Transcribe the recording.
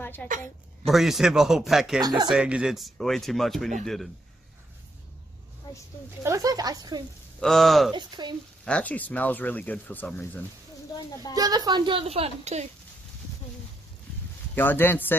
Much, I think. Bro, you said the whole packet and you're saying you did way too much when you didn't. I still did. It looks like ice cream. It's cream. It actually smells really good for some reason. I'm doing the back. Do the front too. Yo, I didn't say.